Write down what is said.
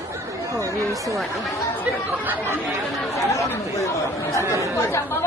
โหวิวสวย